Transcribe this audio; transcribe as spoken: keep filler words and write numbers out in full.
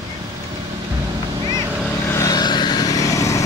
(no speech)